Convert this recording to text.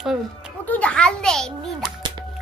তুই ঝাল দে দিদা।